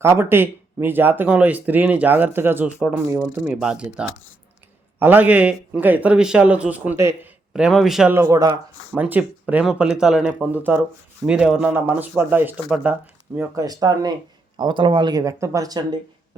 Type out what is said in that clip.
కాబట్టి మీ జాతకంలో ఈ స్త్రీని జాగ్రత్తగా చూసుకోవడం మీ వంతు, మీ బాధ్యత. అలాగే ఇంకా ఇతర విషయాల్లో చూసుకుంటే ప్రేమ విషయాల్లో కూడా మంచి ప్రేమ ఫలితాలనే పొందుతారు. మీరు ఎవరినైనా మనసు పడ్డా, ఇష్టపడ్డా మీ యొక్క ఇష్టాన్ని అవతల వాళ్ళకి వ్యక్తపరచండి.